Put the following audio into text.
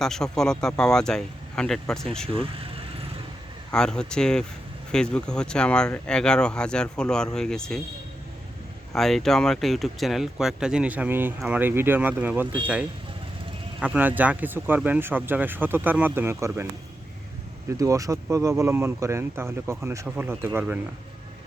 সফলতা পাওয়া যায়, 100% শিওর। আর হচ্ছে ফেসবুকে হচ্ছে আমার 11,000 ফলোয়ার হয়ে গেছে। আর এটাও আমার একটা ইউটিউব চ্যানেল। কয়েকটা জিনিস আমি আমার এই ভিডিওর মাধ্যমে বলতে চাই, আপনারা যা কিছু করবেন সব জায়গায় সততার মাধ্যমে করবেন। যদি অসৎ পথ অবলম্বন করেন তাহলে কখনো সফল হতে পারবেন না।